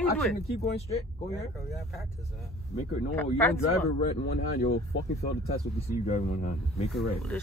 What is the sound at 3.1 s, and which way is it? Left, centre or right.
Speech, centre.